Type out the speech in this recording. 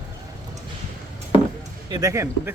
এ দেখেন।